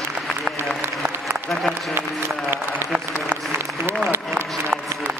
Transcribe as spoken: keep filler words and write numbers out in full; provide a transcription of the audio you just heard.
Где заканчивается актерское мастерство, а где начинается.